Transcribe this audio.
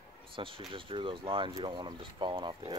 Since she just drew those lines, you don't want them just falling off the